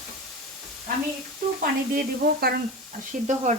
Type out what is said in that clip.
আমি একটু পানি দিয়ে দিব, কারণ সিদ্ধ হওয়ার।